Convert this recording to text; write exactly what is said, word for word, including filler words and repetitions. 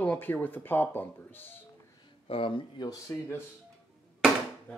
Up here with the pop bumpers. Um, you'll see this. That